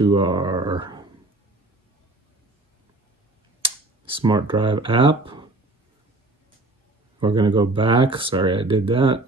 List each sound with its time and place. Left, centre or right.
0.0 s speech: centre
3.6 s speech: centre
7.2 s speech: centre